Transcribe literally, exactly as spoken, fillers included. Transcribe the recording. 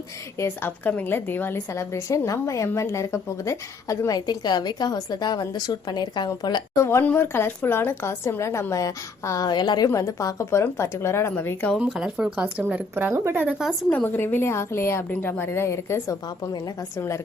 S, அப்கமிங்கில் Deepavali celebration நம்ம எம்என்ல இருக்க போகுது. அதுவும் I think வேகா ஹவுஸில் தான் வந்து ஷூட் பண்ணியிருக்காங்க போல. So one more கலர்ஃபுல்லான காஸ்டியூமில் நம்ம ஆஹ், எல்லாரையும் வந்து பார்க்க போகிறோம். பர்டிகுலராக நம்ம வேகாவும் கலர்ஃபுல் காஸ்டியூமில் இருக்க போகிறாங்க. பட் அந்த காஸ்டியூம் நமக்கு ரிவீலே ஆகலையே அப்படின்ற மாதிரி தான் இருக்குது. ஸோ பார்ப்போம் என்ன காஸ்டியூமில்.